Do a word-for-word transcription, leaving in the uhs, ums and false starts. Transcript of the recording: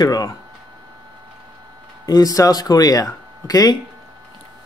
In South Korea. Okay?